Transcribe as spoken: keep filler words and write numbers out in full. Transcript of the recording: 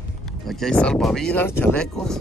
Aquí hay salvavidas, chalecos.